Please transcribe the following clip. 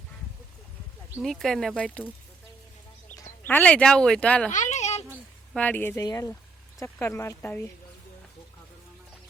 નીકળ ને ભાઈ તું. હાલે, જાવું હોય તો હાલો, વાડીએ જઈએ. હાલો, ચક્કર મારતા આવીએ.